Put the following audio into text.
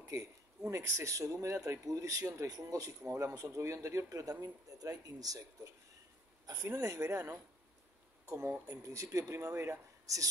Qué? Un exceso de humedad trae pudrición, trae fungosis, como hablamos en otro video anterior, pero también trae insectos. A finales de verano, como en principio de primavera, se